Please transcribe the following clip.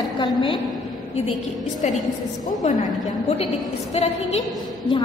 Circle में ये देखिए इस तरीके से इसको बना लिया। गोटे इस पे रखेंगे, यहाँ।